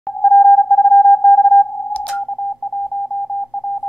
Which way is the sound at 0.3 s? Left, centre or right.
Left.